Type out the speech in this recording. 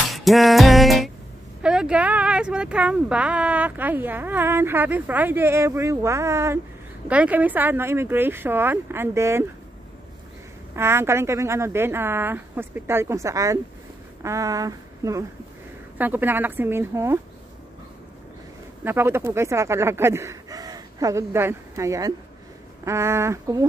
Yeah. Hello guys! Welcome back! Ayan! Happy Friday everyone! Galing kami sa immigration, and then galing kami hospital kung saan ko pinanganak si Minho. Napagod ako guys sa kakalakad. Hagdan. Ayan. Kumuha